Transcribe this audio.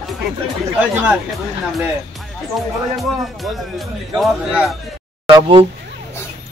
Tabuk.